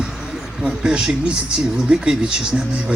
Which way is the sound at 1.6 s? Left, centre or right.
Centre.